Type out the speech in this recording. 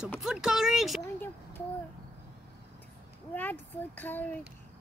Some food coloring. I'm going to pour red food coloring.